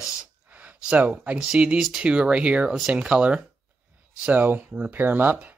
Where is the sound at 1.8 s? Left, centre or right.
Centre.